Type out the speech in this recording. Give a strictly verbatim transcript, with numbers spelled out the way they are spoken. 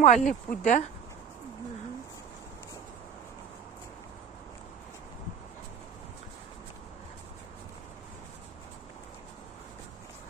Нормальный путь, да? Угу.